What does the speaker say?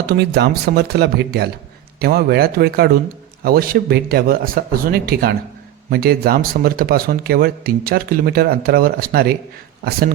तुम्ही जांब समर्थला भेट द्याल तेव्हा वेळात वेळ काढून अवश्य भेट द्यावं असं अजून एक ठिकाण म्हणजे जांब समर्थपासून केवळ 3-4 किलोमीटर अंतरावर असणारे आसन.